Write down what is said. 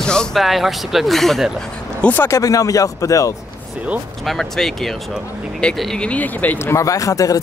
Is er ook bij, hartstikke leuk, we gaan padellen. Hoe vaak heb ik nou met jou gepadeld? Veel. Volgens mij maar 2 keer of zo. Ik denk niet dat je beter bent. Maar wij gaan tegen de